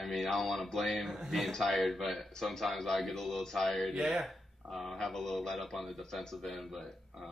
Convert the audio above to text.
I mean, I don't want to blame being tired, but sometimes I get a little tired and have a little let up on the defensive end. But